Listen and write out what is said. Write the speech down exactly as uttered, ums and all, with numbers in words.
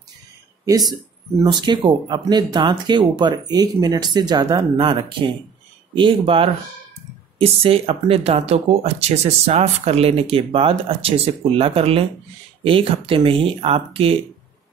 इस नुस्खे को अपने दांत के ऊपर एक मिनट से ज़्यादा ना रखें। एक बार इससे अपने दांतों को अच्छे से साफ कर लेने के बाद अच्छे से कुल्ला कर लें। एक हफ्ते में ही आपके।